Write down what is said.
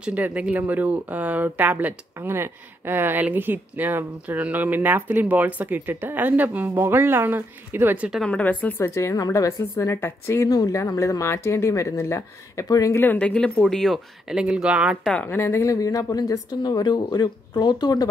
എന്തെങ്കിലും ഒരു ടാബ്ലറ്റ് അങ്ങനെ അല്ലെങ്കിൽ നാഫ്തലിൻ ബോൾസൊക്കെ ഇട്ടിട്ട് അതിന്റെ മുകളിലാണ് ഇത് വെച്ചിട്ട് നമ്മുടെ വെസൽസ് വെച്ച് കഴിഞ്ഞാൽ നമ്മുടെ വെസൽസ് ഇതിനെ ടച്ച് ചെയ്യുന്നുമില്ല, നമ്മളിത് മാറ്റേണ്ടിയും വരുന്നില്ല. എപ്പോഴെങ്കിലും എന്തെങ്കിലും പൊടിയോ അല്ലെങ്കിൽ ആട്ട അങ്ങനെ എന്തെങ്കിലും വീണാൽ പോലും ജസ്റ്റ് ഒന്ന് ഒരു ക്ലോത്ത് കൊണ്ട്.